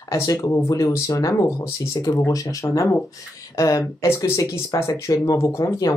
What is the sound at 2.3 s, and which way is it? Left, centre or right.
Speech, left.